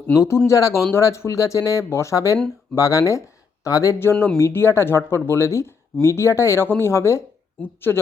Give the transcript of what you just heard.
নতুন যারা গন্ধরাজ ফুল গাছ এনে বসাবেন বাগানে, তাদের জন্য মিডিয়াটা ঝটপট বলে দিই। মিডিয়াটা এরকমই হবে, উচ্চ।